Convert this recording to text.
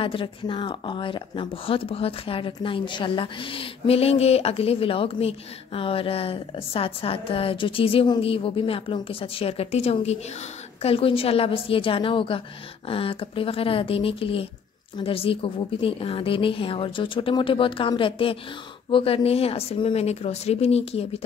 याद रखना और अपना बहुत बहुत ख्याल रखना। इंशाल्लाह मिलेंगे अगले व्लॉग में और साथ साथ जो चीज़ें होंगी वो भी मैं आप लोगों के साथ शेयर करती जाऊंगी। कल को इंशाल्लाह बस ये जाना होगा कपड़े वगैरह देने के लिए दर्जी को, वो भी देने हैं और जो छोटे मोटे बहुत काम रहते हैं वो करने हैं। असल में मैंने ग्रोसरी भी नहीं की अभी तक।